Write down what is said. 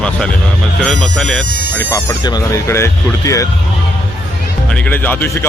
मसाले बघा, मंचुरियन मसाले आहेत आणि पापडचे मसाले. इकडे कुर्ती आहेत आणि इकडे जादू शिका.